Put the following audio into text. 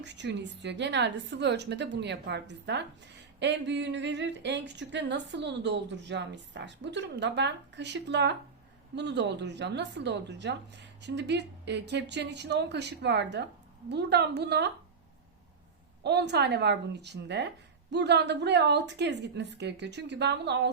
Küçüğünü istiyor. Genelde sıvı ölçmede bunu yapar bizden. En büyüğünü verir, en küçükle nasıl onu dolduracağımı ister. Bu durumda ben kaşıkla bunu dolduracağım. Nasıl dolduracağım? Şimdi bir kepçenin içinde 10 kaşık vardı. Buradan buna 10 tane var bunun içinde. Buradan da buraya 6 kez gitmesi gerekiyor. Çünkü ben bunu